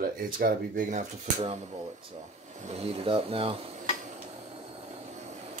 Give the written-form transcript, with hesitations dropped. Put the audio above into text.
It's got to be big enough to fit around the bullet. So I'm gonna heat it up now.